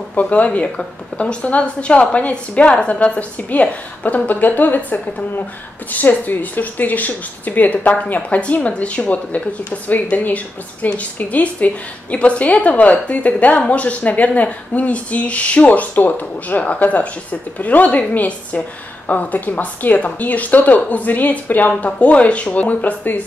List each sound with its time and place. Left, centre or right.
0.1 s speech: left